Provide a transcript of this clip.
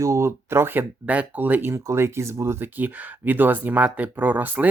Трохи деколи, інколи якісь буду такі відео знімати про рослини.